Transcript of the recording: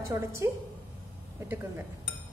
உடச்சி விட்டுக்கோங்க.